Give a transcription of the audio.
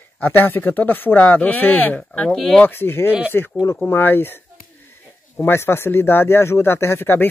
A terra fica toda furada, ou seja, o oxigênio circula com mais facilidade e ajuda a terra a ficar bem